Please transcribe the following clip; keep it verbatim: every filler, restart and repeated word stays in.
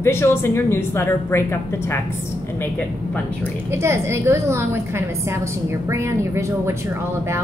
Visuals in your newsletter break up the text and make it fun to read. It does, and it goes along with kind of establishing your brand, your visual, what you're all about.